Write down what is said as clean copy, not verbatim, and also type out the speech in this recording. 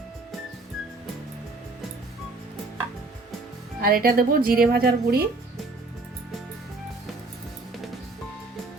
আর এটা দেবো জিরে ভাজার গুঁড়ি।